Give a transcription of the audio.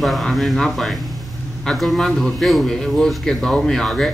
पर आने ना पाए। अक्लमंद होते हुए वो उसके दाव में आ गए।